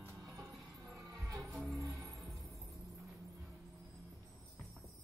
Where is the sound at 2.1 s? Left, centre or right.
Centre.